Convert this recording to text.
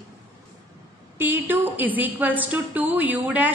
T2 is equals to 2 u dash.